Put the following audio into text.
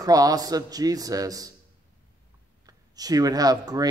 Cross of Jesus, she would have great